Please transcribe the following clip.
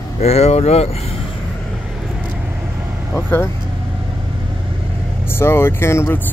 It held up. Okay. So it can